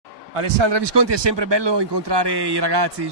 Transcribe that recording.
Alessandra Visconti, è sempre bello incontrare i ragazzi, i